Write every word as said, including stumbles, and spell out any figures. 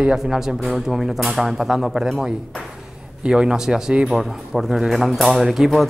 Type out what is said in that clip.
Y al final siempre en el último minuto nos acaba empatando, perdemos y, y hoy no ha sido así por, por el gran trabajo del equipo.